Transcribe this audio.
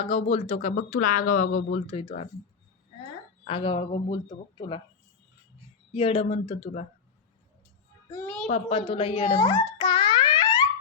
आगाव बोलतो का बघ तुला, आगाव आगाव बोलतोय तो आता. आगाव आगाव बोलतो बघ तुला, येड म्हणतो तुला. पप्पा तुला येड म्हणतो. का?